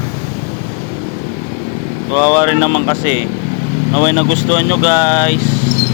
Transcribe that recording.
Kawawa rin naman kasi. Naway nagustuhan nyo, guys.